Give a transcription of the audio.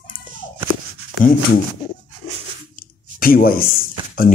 Mtu be wise on.